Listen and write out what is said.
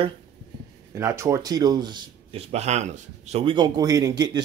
And our Tostitos is behind us. So we're going to go ahead and get this.